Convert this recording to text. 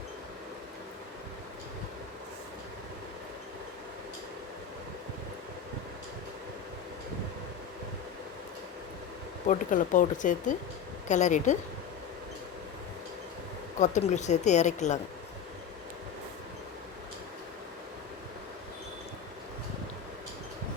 பொட்டுக்கடலை பவுட்ரு சேர்த்து கிளறிட்டு கொத்தமல்லி சேர்த்து இறக்கிடலாங்க.